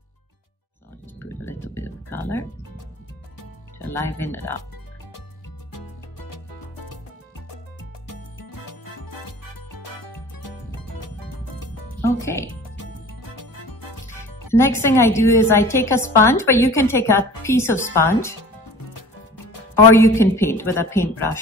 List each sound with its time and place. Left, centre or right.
1.2 s music: centre
3.8 s a woman's voice: centre
5.7 s music: left
8.1 s music: left
12.2 s speech: centre
13.7 s music: left
14.5 s a woman's voice: centre
19.7 s a woman's voice: centre